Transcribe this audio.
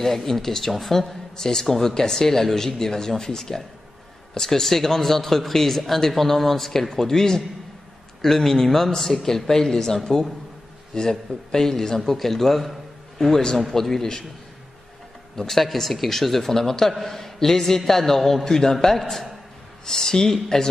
Une question de fond, c'est est-ce qu'on veut casser la logique d'évasion fiscale? Parce que ces grandes entreprises, indépendamment de ce qu'elles produisent, le minimum, c'est qu'elles payent les impôts, qu'elles doivent où elles ont produit les choses. Donc ça, c'est quelque chose de fondamental. Les États n'auront plus d'impact si elles